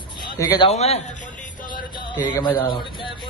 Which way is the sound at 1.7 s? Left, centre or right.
Centre.